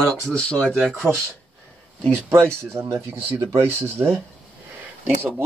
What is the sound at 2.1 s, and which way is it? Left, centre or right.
Speech, right.